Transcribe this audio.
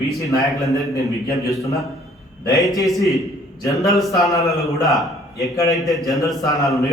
BC నాయకులందరికీ నేను విజ్ఞప్తి చేస్తున్నా, దయచేసి జనరల్ స్థానాలలో కూడా ఎక్కడైతే జనరల్ స్థానాలు ఉన్నాయో.